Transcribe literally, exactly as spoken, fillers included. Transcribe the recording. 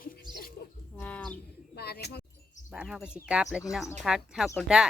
งาม บาทในของ บ้านเฮาก็สิกลับเลยพี่น้องพักเฮาก็ได้